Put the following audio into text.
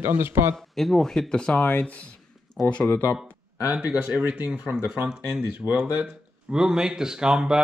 On the spot, it will hit the sides, also the top. And because everything from the front end is welded, we'll make the Scumbag.